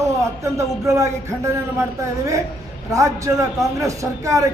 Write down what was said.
ಅತ್ಯಂತ ಉಗ್ರವಾಗಿ ಖಂಡನೆಯನ್ನು ಮಾಡ್ತಾ ಇದ್ದೀವಿ. ರಾಜ್ಯದ ಕಾಂಗ್ರೆಸ್ ಸರ್ಕಾರಕ್ಕೆ.